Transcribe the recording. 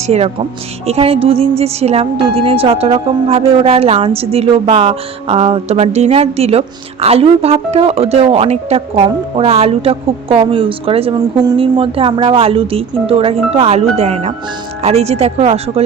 এরকম। এখানে দুদিন যে ছিলাম, দুদিনে যত রকমভাবে ওরা লাঞ্চ দিল বা তোমার ডিনার দিল, আলুর ভাবটা ওদের অনেকটা কম। ওরা আলুটা খুব কম ইউজ করে। যেমন ঘুগনির মধ্যে আমরাও আলু দিই, কিন্তু ওরা কিন্তু আলু দেয় না। আর এই যে দেখো রসগোল্লা।